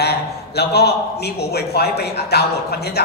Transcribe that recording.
ก แล้วก็มีหัวเว่ย Point ไปดาวน์โหลดคอนเทนต์จาก